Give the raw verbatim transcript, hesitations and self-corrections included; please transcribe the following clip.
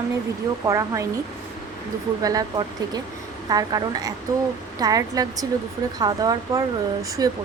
সামনে ভিডিও করা হয়নি দুপুরবেলার পর থেকে, তার কারণ এত টায়ার্ড লাগছিল, দুপুরে খাওয়া দাওয়ার পর শুয়ে পড়।